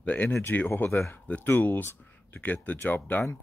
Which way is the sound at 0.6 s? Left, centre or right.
Left.